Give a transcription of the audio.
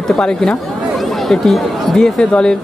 পারে কিনা। এটি বিএফএ দলের।